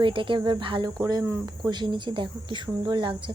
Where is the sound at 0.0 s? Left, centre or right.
Right.